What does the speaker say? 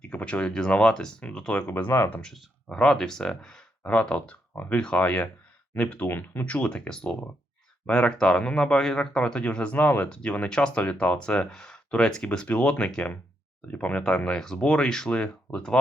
Тільки почали дізнаватись, ну, до того, як ми знаємо, там щось град і все. Град, от Вільха є, Нептун. Ну, чули таке слово. Байрактара. Ну, на Байрактара тоді вже знали, тоді вони часто літали. Це турецькі безпілотники. Тоді, пам'ятаю, на них збори йшли, Литва.